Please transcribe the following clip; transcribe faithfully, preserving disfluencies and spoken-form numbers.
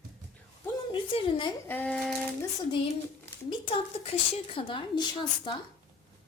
Bunun üzerine e, nasıl diyeyim, bir tatlı kaşığı kadar nişasta.